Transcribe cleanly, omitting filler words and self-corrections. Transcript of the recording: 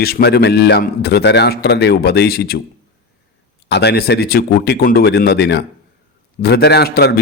ഭീഷ്മരുമെല്ലാം ധൃതരാഷ്ട്രരെ ഉപദേശിച്ചു. അതനുസരിച്ച് കൂട്ടിക്കൊണ്ടുവരുന്നതിന് ധൃതരാഷ്ട്രർ.